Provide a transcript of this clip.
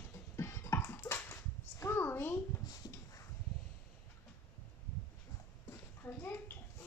Sky. Put it.